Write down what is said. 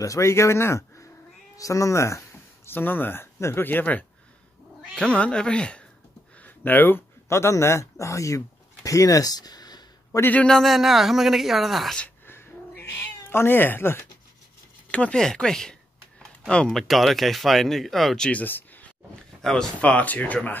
Where are you going now? Stand on there. Stand on there. No, Cookie, over here. Come on, over here. No, not down there. Oh, you penis. What are you doing down there now? How am I going to get you out of that? On here, look. Come up here, quick. Oh my god, okay, fine. Oh, Jesus. That was far too dramatic.